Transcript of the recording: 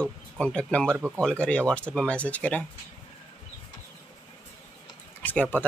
Contact number पर call करें या व्हाट्सएप पर मैसेज करें। इसके पता।